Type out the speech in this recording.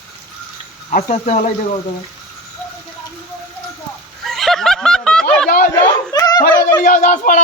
আস্তে আস্তে হলাই দেখো তুমি। যাও যাও যাও, যাও, দাস পাড়া।